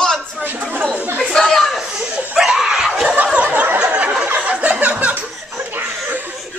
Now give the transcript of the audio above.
For a duel. Expelliarmus!